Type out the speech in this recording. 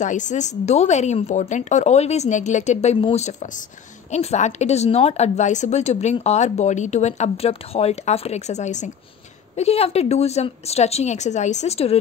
Exercises, though very important, are always neglected by most of us. In fact, it is not advisable to bring our body to an abrupt halt after exercising. We can have to do some stretching exercises to